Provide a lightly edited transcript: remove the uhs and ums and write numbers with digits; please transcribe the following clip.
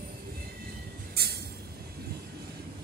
(no speech)